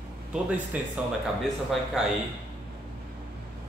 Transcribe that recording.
Toda a extensão da cabeça vai cair.